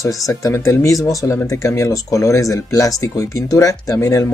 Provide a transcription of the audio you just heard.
Es exactamente el mismo, solamente cambian los colores del plástico y pintura. También el